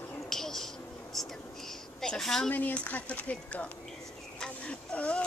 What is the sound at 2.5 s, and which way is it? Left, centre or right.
Speech, left.